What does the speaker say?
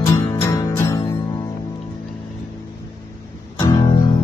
(no speech)